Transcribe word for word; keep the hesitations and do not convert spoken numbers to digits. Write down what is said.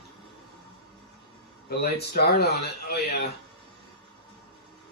The late start on it. Oh yeah.